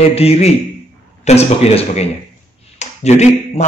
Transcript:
Diri, dan sebagainya sebagainya. Jadi